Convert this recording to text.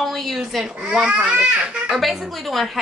Only using 1 pound of shrimp. We're basically doing